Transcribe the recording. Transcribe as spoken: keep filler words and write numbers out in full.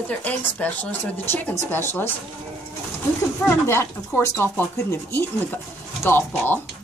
Their egg specialist or the chicken specialist, who confirmed that, of course, Golf Ball couldn't have eaten the golf ball.